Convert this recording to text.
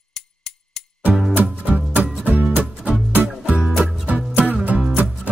(no speech)